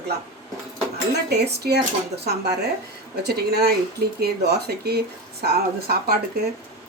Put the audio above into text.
நல்லா டேஸ்டியாக இருக்கும் அந்த சாம்பார். வச்சுட்டிங்கன்னா இட்லிக்கு, தோசைக்கு, அது சாப்பாடுக்கு.